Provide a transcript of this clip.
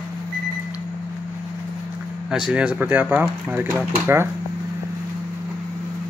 Hasilnya seperti apa? Mari kita buka.